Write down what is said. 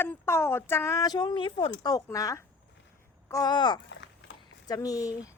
กันต่อจ้าช่วงนี้ฝนตกนะ ก็ จะมี